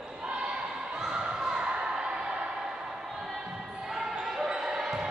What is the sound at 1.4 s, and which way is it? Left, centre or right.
Basketball bounce, centre.